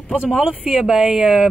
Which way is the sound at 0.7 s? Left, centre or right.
Centre.